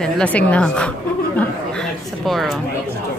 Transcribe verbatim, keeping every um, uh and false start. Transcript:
Lasing na ako. Sapporo.